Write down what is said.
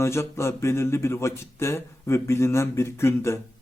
Belirli bir vakitte ve bilinen bir günde.